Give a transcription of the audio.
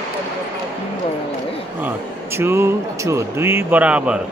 2-2, 2 बराबर।